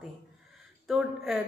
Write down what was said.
हैं। तो।